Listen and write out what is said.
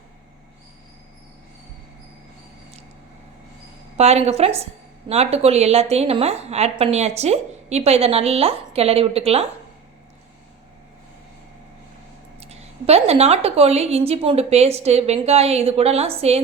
பாருங்கள் ஃப்ரெண்ட்ஸ், நாட்டுக்கோழி எல்லாத்தையும் நம்ம ஆட் பண்ணியாச்சு. இப்போ இதை நல்லா கிளறி விட்டுக்கலாம். இப்போ இந்த நாட்டுக்கோழி, இஞ்சி பூண்டு பேஸ்ட்டு, வெங்காயம் இது கூடலாம் சேர்ந்து.